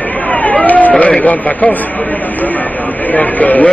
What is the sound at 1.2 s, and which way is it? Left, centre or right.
Speech, left.